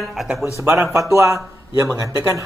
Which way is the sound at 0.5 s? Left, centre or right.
Right.